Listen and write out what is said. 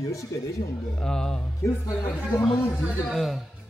10시까지 4시간 온대. 아. 게스트 이거 한 번 하면 진짜. 어.